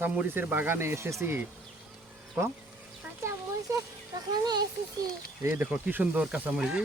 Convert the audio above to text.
কাঁচামরিচের বাগানে এসেছি। কাঁচামরিচের বাগানে এসেছি। এই দেখো কি সুন্দর কাঁচামরিচ।